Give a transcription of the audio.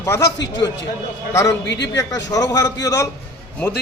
বাধা সৃষ্টি হচ্ছে, কারণ বিজেপি একটা সর্বভারতীয় দল। মোদী।